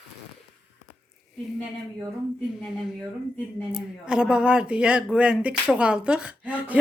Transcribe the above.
Dinlenemiyorum, dinlenemiyorum, dinlenemiyorum. Araba var diye güvendik, çok aldık.